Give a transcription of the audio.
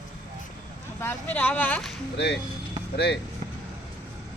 భార్గవి రావా? రే రే.